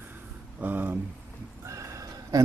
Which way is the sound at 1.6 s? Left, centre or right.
Right.